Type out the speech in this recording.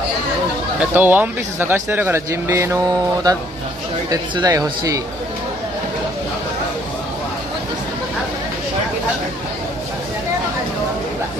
ワンピース探してるから、ジンベエの手伝い欲しい。